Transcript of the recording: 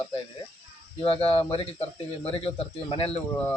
ಬರ್ತಾ ಇದ್ದೀವಿ. ಇವಾಗ ಮರಿಗಳು ತರ್ತೀವಿ, ಮನೆಯಲ್ಲಿ.